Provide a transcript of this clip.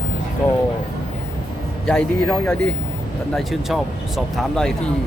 ก็ ใหญ่ดีน้องใหญ่ดีท่านใดชื่นชอบสอบถามได้ที่